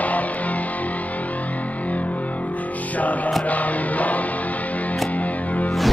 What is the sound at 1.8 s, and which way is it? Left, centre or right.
Music, left.